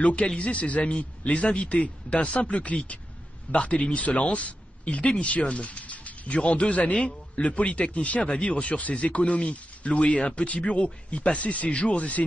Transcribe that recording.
Localiser ses amis, les inviter d'un simple clic. Barthélémy se lance, il démissionne. Durant 2 années, le polytechnicien va vivre sur ses économies, louer un petit bureau, y passer ses jours et ses